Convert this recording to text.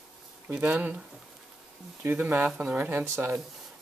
We then do the math on the right hand side.